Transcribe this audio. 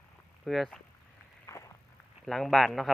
เพื่อหลังบ้านเนาะครับ